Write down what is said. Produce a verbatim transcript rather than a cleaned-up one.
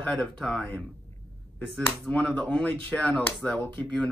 Ahead of time. This is one of the only channels that will keep you